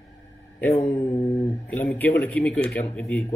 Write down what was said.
È l'amichevole chimico di